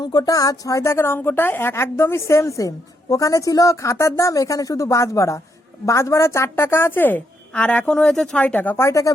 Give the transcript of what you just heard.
অঙ্কটা আর 6 দাগের অঙ্কটা একদমই সেম সেম। ওখানে ছিল খাতার দাম, এখানে শুধু বাস ভাড়া। বাস ভাড়া 4 টাকা আছে, আর এখন হয়েছে 6 টাকা। কয় টাকা?